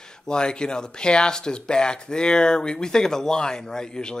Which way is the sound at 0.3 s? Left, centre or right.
Left.